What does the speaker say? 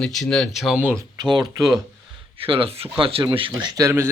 İçinden çamur, tortu, şöyle su kaçırmış müşterimiz.